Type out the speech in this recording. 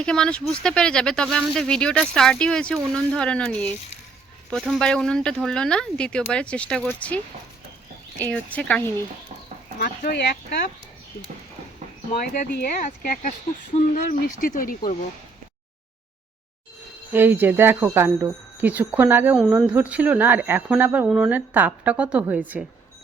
দেখে মানুষ বুঝতে পেরে যাবে। তবে আমাদের ভিডিওটা স্টার্টই হয়েছে উনুন ধরানো নিয়ে। প্রথমবারে উনুনটা ধরলো না, দ্বিতীয়বারে চেষ্টা করছি। এই হচ্ছে কাহিনী। মাত্র 1 কাপ ময়দা দিয়ে আজকে একটা খুব সুন্দর মিষ্টি তৈরি করব। এই যে দেখো কাণ্ড, কিছুক্ষণ আগে উনুন ধরছিল না, আর এখন আবার উনুনের তাপটা কত হয়েছে।